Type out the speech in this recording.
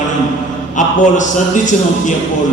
അപ്പോൾ ശ്രദ്ധിച്ചു നോക്കിയപ്പോൾ.